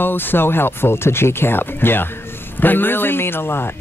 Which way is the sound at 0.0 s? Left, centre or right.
Left.